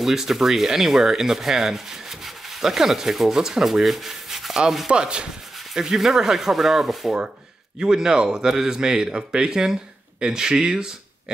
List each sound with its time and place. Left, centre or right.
0.0 s rub: centre
4.9 s speech: centre
5.8 s rub: centre